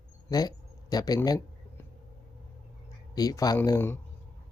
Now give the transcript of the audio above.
และจะเป็นเม็ด อีกฝั่งหนึ่ง